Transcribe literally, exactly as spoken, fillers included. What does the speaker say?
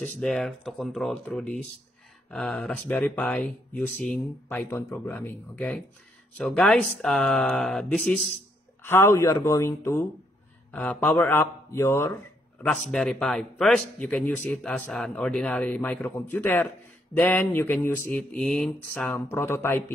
Is there to control through this uh, Raspberry Pi using Python programming. Okay, so guys, uh, this is how you are going to uh, power up your Raspberry Pi. First, you can use it as an ordinary microcomputer. Then you can use it in some prototyping.